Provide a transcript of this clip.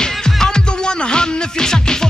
I'm the one, hun, if you're checking for.